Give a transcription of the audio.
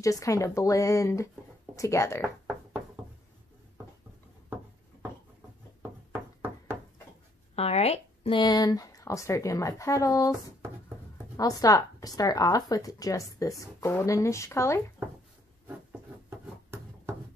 Just kind of blend together. All right, then I'll start doing my petals. I'll start off with just this goldenish color.